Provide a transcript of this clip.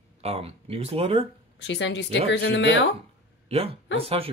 Newsletter? She send you stickers in the mail? Yeah, that's how she